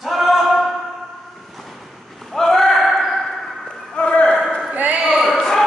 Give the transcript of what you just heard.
Tunnel! Over! Over! Good.